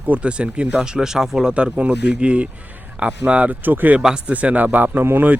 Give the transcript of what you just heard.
করতেছেন, কিন্তু আসলে সফলতার কোনো দিকই আপনার চোখে বাঁচতেছে না বা আপনার মনে।